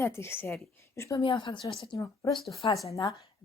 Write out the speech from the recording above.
Tych serii. Już pomijam fakt, że ostatnio mam po prostu fazę na